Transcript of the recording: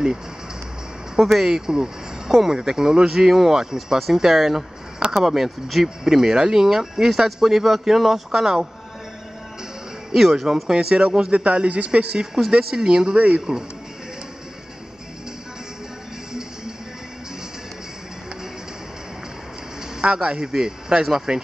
Um veículo com muita tecnologia, um ótimo espaço interno, acabamento de primeira linha e está disponível aqui no nosso canal. E hoje vamos conhecer alguns detalhes específicos desse lindo veículo. A HR-V traz uma frente